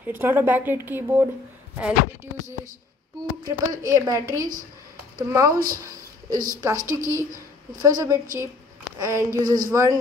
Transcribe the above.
It's not a backlit keyboard, and it uses two AAA batteries. The mouse is plasticky, it feels a bit cheap, and uses one